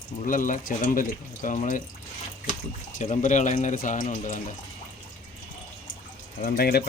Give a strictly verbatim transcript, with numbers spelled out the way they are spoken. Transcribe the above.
മുള്ളല്ല, ചെതമ്പൽ. അപ്പോൾ നമ്മൾ ചെതമ്പൽ കളയുന്നൊരു സാധനമുണ്ട്, കണ്ടോ? അതുണ്ടെങ്കിലേ.